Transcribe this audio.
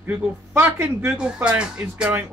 Google fucking Google phone is going